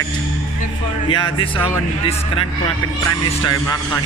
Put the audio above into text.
Yeah, this current Prime Minister Imran Khan.